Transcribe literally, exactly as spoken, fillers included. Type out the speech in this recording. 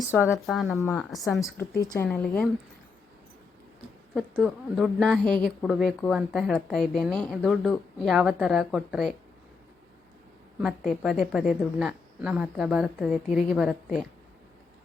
ಸ್ವಾಗತ ನಮ್ಮ ಸಂಸ್ಕೃತಿ ಚಾನೆಲ್ಗೆ. ಇವತ್ತು ದುಡ್ಡನ್ನ ಹೇಗೆ ಕೊಡಬೇಕು ಅಂತ ಹೇಳ್ತಾ ಇದ್ದೇನೆ. ದುಡ್ಡು ಯಾವ ಥರ ಕೊಟ್ಟರೆ ಮತ್ತೆ ಪದೇ ಪದೇ ದುಡ್ಡನ್ನ ನಮ್ಮ ಹತ್ರ ಬರುತ್ತದೆ, ತಿರುಗಿ ಬರುತ್ತೆ.